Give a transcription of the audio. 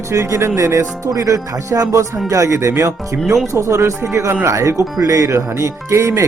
즐기는 내내 스토리를 다시 한번 상기하게 되며 김용 소설을 세계관을 알고 플레이를 하니 게임의